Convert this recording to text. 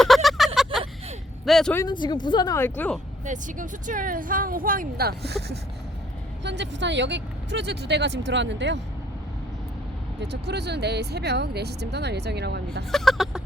네, 저희는 지금 부산에 와 있고요. 네, 지금 수출 상황 호황입니다. 현재 부산에 여기 크루즈 두 대가 지금 들어왔는데요. 네, 저 크루즈는 내일 새벽 4시쯤 떠날 예정이라고 합니다.